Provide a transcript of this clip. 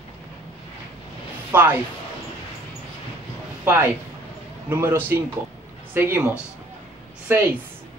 Five. Five. Número 5. Seguimos. 6.